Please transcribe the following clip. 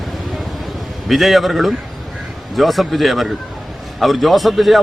விஜய் அவர்களும் ஜோசப் விஜய் அவர்கள், அவர் ஜோசப் விஜய்.